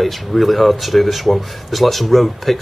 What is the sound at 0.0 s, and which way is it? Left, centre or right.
Speech, centre.